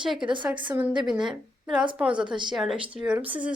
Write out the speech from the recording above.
Bu şekilde saksımın dibine biraz ponza taşı yerleştiriyorum. Siz